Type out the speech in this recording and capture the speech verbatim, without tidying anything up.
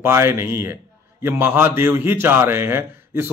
उपाय नहीं है। ये महादेव ही चाह रहे हैं इस।